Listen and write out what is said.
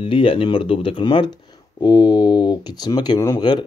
اللي يعني مرضوا بداك المرض، وكيتسمى كيبانوا لهم غير.